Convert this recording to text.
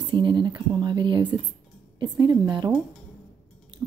Seen it in a couple of my videos. It's made of metal.